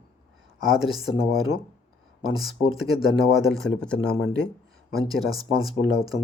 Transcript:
ఆదరిస్తున్నవారు మనస్ఫూర్తిగా ధన్యవాదాలు తెలుపుతున్నామండి. మంచి రెస్పాన్సిబుల్ అవుతుంది.